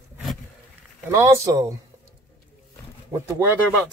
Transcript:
And also, with the weather about